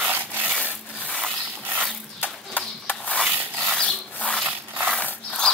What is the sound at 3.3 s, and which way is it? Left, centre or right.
Dog, right.